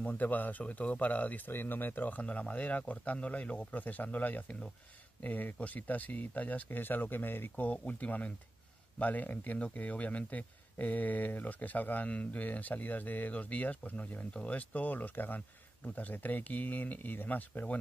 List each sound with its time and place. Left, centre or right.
0.0 s speech: left
1.5 s speech: left